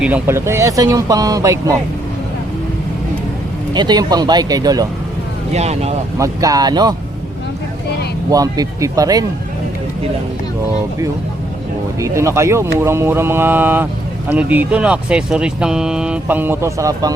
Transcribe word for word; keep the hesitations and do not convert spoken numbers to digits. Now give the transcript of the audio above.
Lang pala to. Eh, asan yung pang bike mo? Ito yung pang bike, idol, oh. Yan, oo. Magkano? one fifty rin. one fifty pa rin. fifty lang din. Grabe, oh. Oh, dito na kayo. Murang-murang mga ano dito, no, accessories ng pang motor saka pang